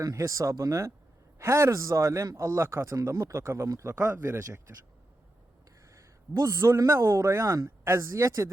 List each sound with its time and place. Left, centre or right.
0.0 s a man's voice: right
5.9 s a man's voice: right